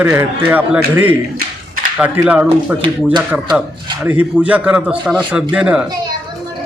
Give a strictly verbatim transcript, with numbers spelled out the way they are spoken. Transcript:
आहेत ते आपल्या घरी काठीला आणून त्याची पूजा करतात आणि ही पूजा करत असताना श्रद्धेनं.